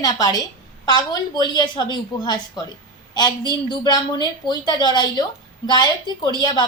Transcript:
না পারে, পাগল বলিয়া সবে উপহাস করে। একদিন দু ব্রাহ্মণের পৈতা জড়াইল, গায়ত্রী করিয়া।